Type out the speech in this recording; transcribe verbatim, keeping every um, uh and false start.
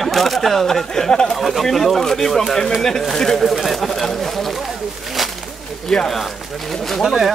Doctor. We need somebody from M N S. Yeah. One of the